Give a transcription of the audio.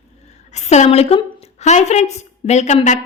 அஸ்ஸலாமு அலைக்கும். Hi friends, welcome back.